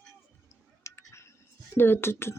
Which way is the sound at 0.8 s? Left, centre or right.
Left.